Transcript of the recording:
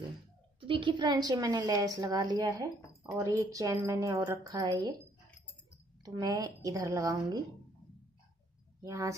तो देखिए फ्रेंड्स, ये मैंने लेस लगा लिया है और एक चैन मैंने और रखा है ये, तो मैं इधर लगाऊंगी, यहाँ।